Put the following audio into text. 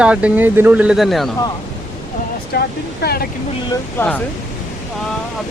Starting ഇതിനുള്ളിൽ തന്നെയാണോ? Starting പാഡക്കിന്റെ ഉള്ളിൽ ക്ലാസ്. അത്.